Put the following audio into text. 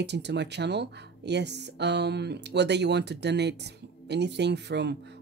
Into my channel. Yes, whether you want to donate anything from